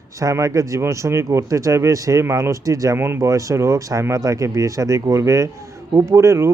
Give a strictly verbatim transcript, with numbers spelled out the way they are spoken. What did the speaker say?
সাইমাকে জীবনসঙ্গী করতে চাইবে, সেই মানুষটি যেমন বয়সের হোক, সাইমা তাকে বিয়ে শাদী করবে। উপরে রূপ।